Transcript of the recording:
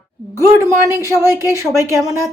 Good morning সবাইকে, সবাই কেমন আছো?